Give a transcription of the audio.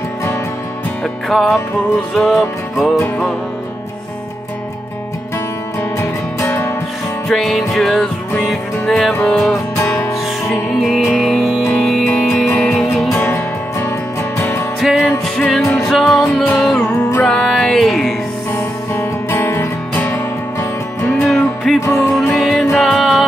A car pulls up above us. Strangers we've never seen. Tensions on the rise. New people in our